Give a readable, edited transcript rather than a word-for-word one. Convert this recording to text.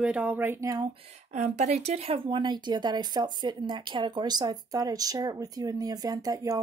It all right now, but I did have one idea that I felt fit in that category, so I thought I'd share it with you in the event that y'all